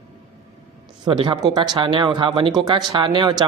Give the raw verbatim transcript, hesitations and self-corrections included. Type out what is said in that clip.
สวัสดีครับกุ๊กกัก Channel ครับวันนี้กุ๊กกัก Channel จะ